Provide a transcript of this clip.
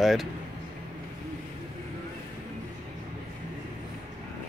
Side.